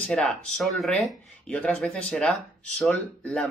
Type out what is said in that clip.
Será sol, re y otras veces será sol, la.